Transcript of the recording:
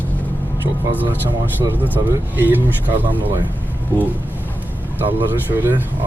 Çok fazla çam ağaçları da tabii eğilmiş kardan dolayı. Bu Dalları şöyle.